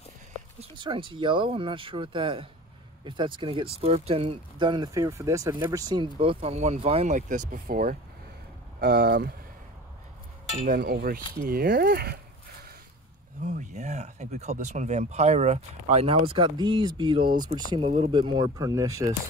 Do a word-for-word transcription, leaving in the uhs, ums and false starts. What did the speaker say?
This one's starting to yellow. I'm not sure what that, if that's gonna get slurped and done in the favor for this. I've never seen both on one vine like this before. Um, and then over here, oh yeah, I think we called this one Vampira. All right, now it's got these beetles, which seem a little bit more pernicious.